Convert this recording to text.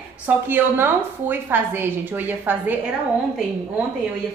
Só que eu não fui fazer, gente. Eu ia fazer, era ontem. Ontem eu ia